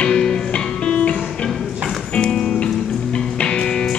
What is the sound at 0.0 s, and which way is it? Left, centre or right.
Music, left.